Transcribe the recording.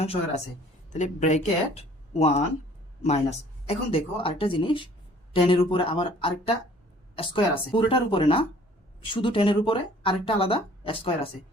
আকারে আছে, তাহলে ব্র্যাকেট 1 মাইনাস। এখন দেখো আরেকটা জিনিস, টেনের উপরে আবার আরেকটা স্কোয়ার আছে, পুরোটার উপরে না, শুধু টেনের উপরে আরেকটা আলাদা স্কোয়ার আছে।